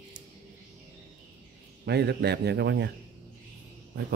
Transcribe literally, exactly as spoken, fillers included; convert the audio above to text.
Máy rất đẹp nha các bác nha. Máy.